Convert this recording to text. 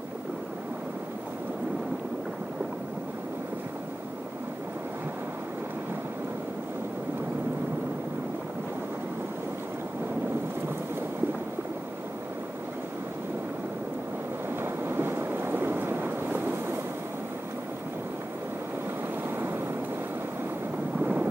(no speech)